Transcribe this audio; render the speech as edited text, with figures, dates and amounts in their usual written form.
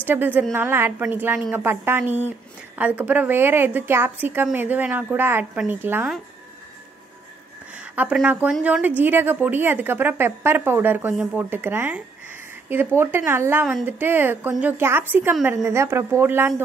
Vegetables இருந்தாலும் add பண்ணிக்கலாம். நீங்கள் பட்டாணி, அதுக்கப்புறம் வேறு எது கேப்சிகம் எது வேணால் கூட ஆட் பண்ணிக்கலாம். அப்புறம் நான் கொஞ்சோண்டு ஜீரக பொடி, அதுக்கப்புறம் பெப்பர் பவுடர் கொஞ்சம் போட்டுக்கிறேன். இது போட்டு நல்லா வந்துட்டு கொஞ்சம் கேப்சிகம் இருந்தது, அப்புறம் போடலான்னு.